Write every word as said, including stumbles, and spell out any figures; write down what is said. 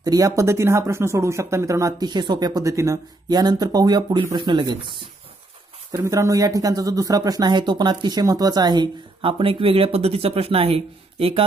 तर या पद्धतीने हा प्रश्न सोडवू शकता मित्रांनो, अतिशय सोप्या पद्धतीनं. यानंतर पाहूया पुढील प्रश्न लगेच. तर मित्रांनो, या ठिकाणचा जो दुसरा प्रश्न आहे तो पण अतिशय महत्त्वाचा आहे. हा पण एक वेगळ्या पद्धतीचा प्रश्न आहे. एका